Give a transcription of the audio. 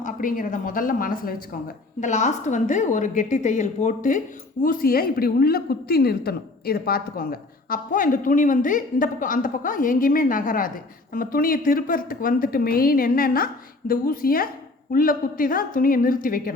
அப்படிங்கிறத முதல்ல மனசில் வச்சுக்கோங்க. இந்த லாஸ்ட் வந்து ஒரு கெட்டி தையல் போட்டு ஊசியை இப்படி உள்ளே குத்தி நிறுத்தணும். இதை பார்த்துக்கோங்க. அப்போது இந்த துணி வந்து இந்த பக்கம் அந்த பக்கம் எங்கேயுமே நகராது. நம்ம துணியை திருப்பறதுக்கு வந்துட்டு மெயின் என்னென்னா இந்த ஊசியை உள்ளே குத்தி தான் துணியை நிறுத்தி வைக்கணும்.